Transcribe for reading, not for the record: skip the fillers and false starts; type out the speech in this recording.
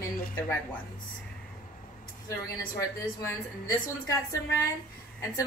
In with the red ones. So we're gonna sort these ones, and this one's got some red and some